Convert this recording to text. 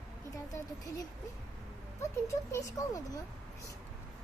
Biraz daha dökelim. Bakın, çok değişik olmadı mı?